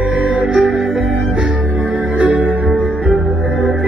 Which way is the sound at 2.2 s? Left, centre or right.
Right.